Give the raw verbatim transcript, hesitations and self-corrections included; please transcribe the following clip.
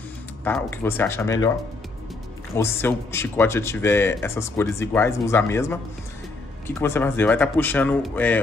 tá? O que você acha melhor. Ou se seu chicote já tiver essas cores iguais, usa a mesma. O que que você vai fazer? Vai tá puxando, é,